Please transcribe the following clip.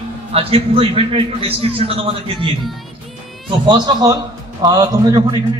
আজকে পুরো ইভেন্টের একটু ডেসক্রিপশনটা তোমাদেরকে দিয়ে দিই। So first of all, তোমরা যখন এখানে